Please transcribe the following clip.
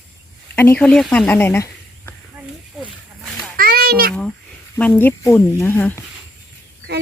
อันนี้เขาเรียกมันอะไรนะ มันญี่ปุ่นค่ะมันหวาน อะไรเนี่ย อ๋อมันญี่ปุ่นนะคะ